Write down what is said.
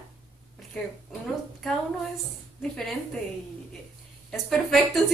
Porque cada uno es diferente y es perfecto en